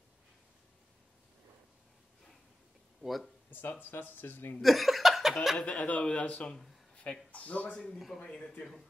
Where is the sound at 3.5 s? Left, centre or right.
Left.